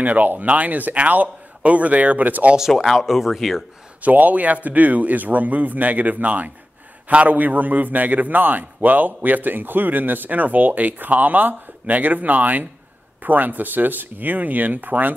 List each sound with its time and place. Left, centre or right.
0.0 s a man's voice: right
2.7 s speech: centre
3.0 s speech: centre
4.0 s a man's voice: right